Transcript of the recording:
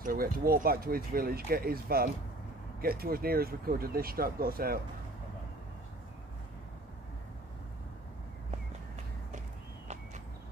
So we had to walk back to his village, get his van, get to as near as we could, and this strap got us out.